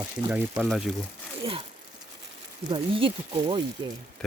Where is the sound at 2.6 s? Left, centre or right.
Right.